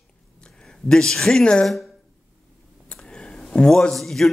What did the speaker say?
The Shechina was